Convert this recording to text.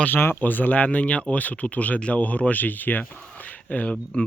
Озеленення. Ось тут уже для огорожі є.